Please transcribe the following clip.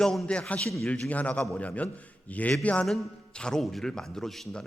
가운데 하신 일 중에 하나가 뭐냐면 예배하는 자로 우리를 만들어 주신다는.